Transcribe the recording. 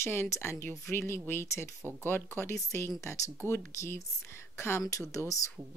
And you've really waited for God. God is saying that good gifts come to those who